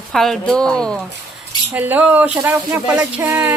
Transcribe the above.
Paldo. Hello, shout out nga pala dyan.